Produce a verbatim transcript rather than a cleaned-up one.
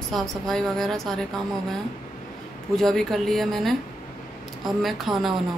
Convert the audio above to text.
साफ़ सफाई वगैरह सारे काम हो गए हैं, पूजा भी कर ली है मैंने। अब मैं खाना बनाऊँ।